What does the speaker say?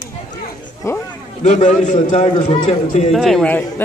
Number 80 for the Tigers will attempt the PAT. That ain't right.